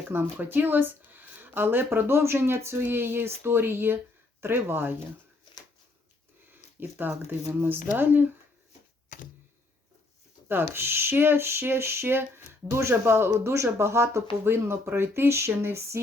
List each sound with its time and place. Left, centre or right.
0.1 s speech: right
6.8 s speech: right
10.5 s speech: right
13.4 s speech: right